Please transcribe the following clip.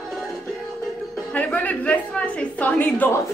Hani böyle resmen şey, sahneyi dağıtıyor.